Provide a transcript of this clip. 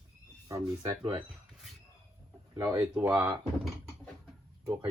ก็มีแซกด้วย แล้วไอตัว